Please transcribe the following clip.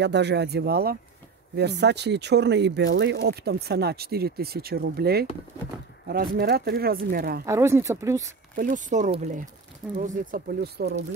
Я даже одевала. Версаче и черный, и белый. Оптом цена 4000 рублей. Размера 3 размера. А розница плюс? Плюс 100 рублей. Розница плюс 100 рублей.